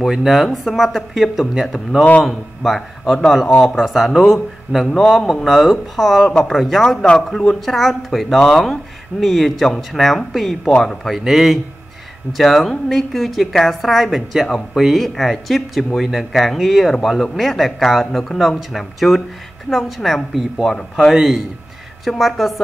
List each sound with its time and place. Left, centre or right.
0.0 s a woman's voice: centre
6.2 s speech: centre
6.5 s a woman's voice: centre
7.1 s speech: centre
7.6 s a woman's voice: centre
9.2 s a woman's voice: centre